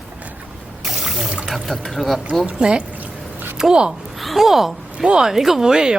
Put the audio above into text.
네, 탁탁 들어갖고. 네. 우와, 우와, 우와, 이거 뭐예요?